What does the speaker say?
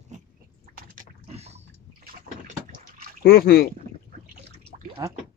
Ha?